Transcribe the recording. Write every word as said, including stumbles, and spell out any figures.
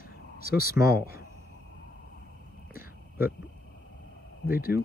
So small, but they do.